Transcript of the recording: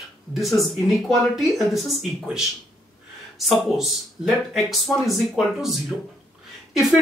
This is inequality and this is equation. Suppose let x1 is equal to 0. If we